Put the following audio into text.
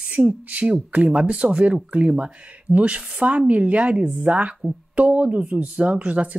Sentir o clima, absorver o clima, nos familiarizar com todos os ângulos da